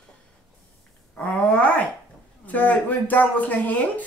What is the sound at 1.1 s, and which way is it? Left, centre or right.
Speech, left.